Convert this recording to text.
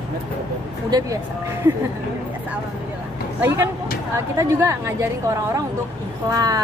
Udah biasa. Biasa, alhamdulillah. Lagi kan kita juga ngajarin ke orang-orang untuk ikhlas.